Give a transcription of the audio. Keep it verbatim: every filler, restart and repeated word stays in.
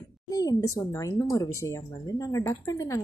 இல்லை என்று சொன்னால் இன்னும் ஒரு விஷயம் வந்து நாங்கள் டக்குன்னு நாங்கள்.